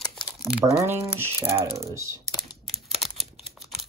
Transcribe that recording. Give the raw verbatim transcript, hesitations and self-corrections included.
Burning Shadows.